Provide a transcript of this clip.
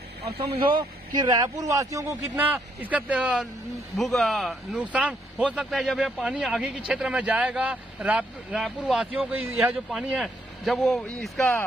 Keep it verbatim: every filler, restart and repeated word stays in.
अब समझो कि रायपुर वासियों को कितना इसका नुकसान हो सकता है जब यह पानी आगे के क्षेत्र में जाएगा। रायपुर वासियों को यह जो पानी है, जब वो इसका।